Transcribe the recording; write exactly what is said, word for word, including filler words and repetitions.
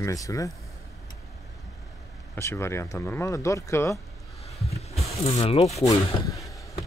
Dimensiune ca și varianta normală, doar că în locul.